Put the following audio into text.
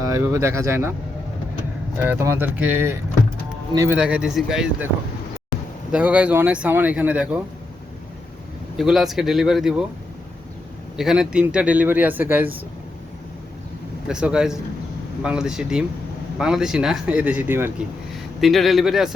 এভাবে দেখা যায় না। তোমাদেরকে নেমে দেখাই দিছি গাইজ। দেখো দেখো গাইজ, অনেক সামান এখানে দেখো। এগুলো আজকে ডেলিভারি দিব। এখানে তিনটা ডেলিভারি আছে গাইজ। দেখছো গাইজ, বাংলাদেশি ডিম, বাংলাদেশি না, এদেশি ডিম আর কি। তিনটা ডেলিভারি আছে।